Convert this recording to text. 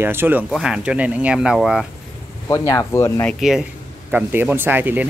Số lượng có hạn cho nên anh em nào có nhà vườn này kia cần tỉa bonsai thì liên.